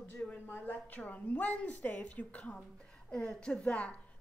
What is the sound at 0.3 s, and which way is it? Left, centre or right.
Speech, left.